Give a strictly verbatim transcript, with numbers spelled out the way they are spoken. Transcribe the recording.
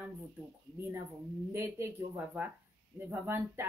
Mvutuko. Dina vo ndete kio vava vava.